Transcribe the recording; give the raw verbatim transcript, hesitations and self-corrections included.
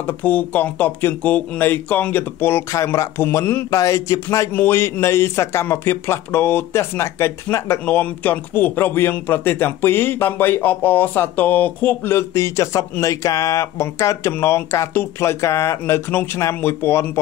តិភូកងទ័ពជើងគោកនៃកងយោធពលខេមរភូមិន្ទ ដែលជាផ្នែកមួយនៃសកម្មភាពផ្លាស់ប្ដូរទស្សនកិច្ចថ្នាក់ដឹកនាំជាន់ខ្ពស់រវាងប្រទេសទាំងពីរ ដើម្បីអបអរសាទរខួបលើកទីចិតសិបនៃការបង្កើតចំណងការទូតផ្លូវការនៅក្នុងឆ្នាំមួយពាន់